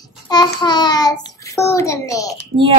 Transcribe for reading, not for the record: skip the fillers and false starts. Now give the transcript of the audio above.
It has food in it. Yeah.